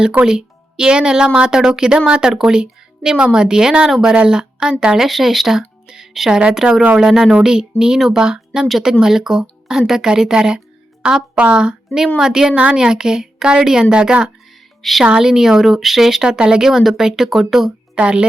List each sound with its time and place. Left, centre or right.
0.3 s speech: centre
5.0 s speech: centre
14.8 s a woman's voice: centre
15.0 s speech: centre
17.9 s speech: centre